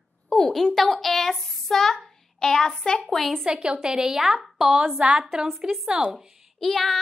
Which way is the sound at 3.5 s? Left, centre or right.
Centre.